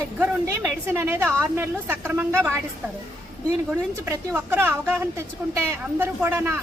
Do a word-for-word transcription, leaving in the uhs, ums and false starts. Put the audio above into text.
దగ్గరుండి మెడిసిన్ అనేది ఆరు నెలలు సక్రమంగా వాడిస్తారు. దీని గురించి ప్రతి ఒక్కరూ అవగాహన తెచ్చుకుంటే అందరూ కూడా నా.